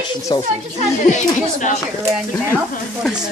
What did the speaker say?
And salty. Just wash it around your mouth before you.